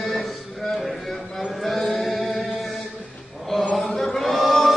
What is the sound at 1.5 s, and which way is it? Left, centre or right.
Chant, centre.